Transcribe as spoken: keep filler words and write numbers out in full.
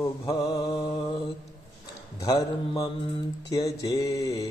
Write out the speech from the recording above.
Dharmam tyaje.